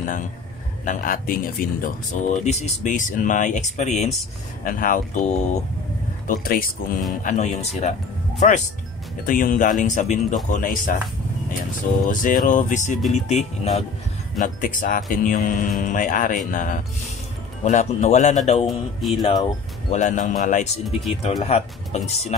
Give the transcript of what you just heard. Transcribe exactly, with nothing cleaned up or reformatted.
Ng ng ating window. So this is based on my experience and how to to trace kung ano yung sira. First, ito yung galing sa window ko na isa. Ayan, so zero visibility. Nag nag-text sa akin yung may-ari na wala wala na daw ilaw, wala nang mga lights indicator, lahat. Pag